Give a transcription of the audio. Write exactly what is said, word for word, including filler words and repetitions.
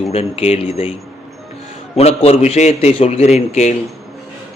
உடன் கேள் இதை. உனக்கு ஒரு விஷயத்தை சொல்கிறேன், கேள்.